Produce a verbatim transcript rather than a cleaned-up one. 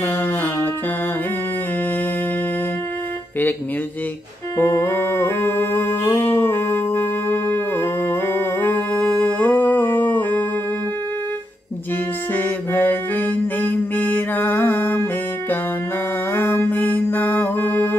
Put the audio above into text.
ना चाहे। फिर एक म्यूजिक ओ जिस भजन में राम का नाम ना हो।